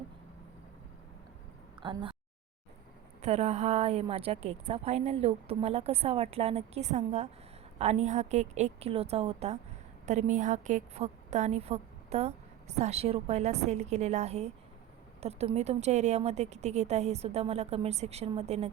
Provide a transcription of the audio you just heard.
आणि तर हा आहे माझ्या केकचा फायनल लुक. तुम्हाला कसा वाटला नक्की सांगा. आणि हा केक 1 किलोचा होता, तर मी हा केक फक्त आणि फक्त 600 रुपयाला सेल केलेला आहे. तर तुम्ही तुमच्या एरियामध्ये किती घेता हे सुद्धा मला कमेंट सेक्शनमध्ये नक्की.